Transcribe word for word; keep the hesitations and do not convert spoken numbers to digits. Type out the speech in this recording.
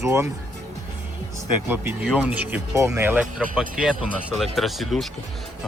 Стеклопідйомнички, повний електропакет у нас, електросідушка.